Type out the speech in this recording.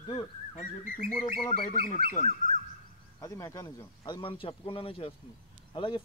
అని చెప్పి తుమ్ము రూపంలో బయటకు నెట్టుతుంది. అది మెకానిజం, అది మనం చెప్పకుండానే చేస్తుంది. అలాగే.